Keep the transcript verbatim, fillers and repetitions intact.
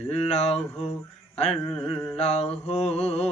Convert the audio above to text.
আল্লাহ আল্লাহ।